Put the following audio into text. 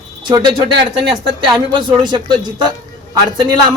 छोटे छोटे अडचणी असतात, ते आम्ही पण सोडू शकतो. जिथं अडचणीला.